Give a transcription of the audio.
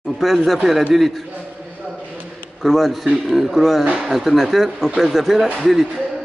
Opel Zafira 2 litres. Courroie alternateur Opel Zafira 2 litres.